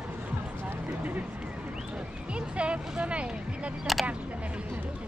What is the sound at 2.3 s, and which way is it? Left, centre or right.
Music, right.